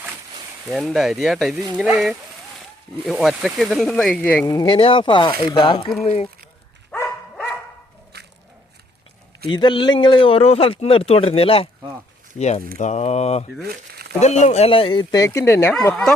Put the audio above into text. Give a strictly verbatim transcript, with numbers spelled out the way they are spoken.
എന്റെ അരിയാട്ട, ഇത് ഇങ്ങനെ ഈ ഒറ്റക്ക് ഇതെല്ലാം എങ്ങനെയാ സാ- ഇതാക്കുന്നത്? ഇതെല്ലാം നിങ്ങൾ ഓരോ സ്ഥലത്തുനിന്ന് എടുത്തുകൊണ്ടിരുന്നല്ലേ? ആ. എന്താ ഇത് ഇതെല്ലാം അല്ല, ഈ തേക്കിന്റെ തന്നെയാ മൊത്തം.